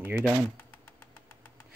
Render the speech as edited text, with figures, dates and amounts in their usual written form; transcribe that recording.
You're done.